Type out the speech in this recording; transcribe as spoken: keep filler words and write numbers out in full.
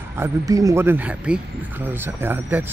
I will be more than happy, because uh, that's